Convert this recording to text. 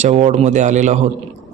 वॉर्डमध्ये आलेलो आहोत.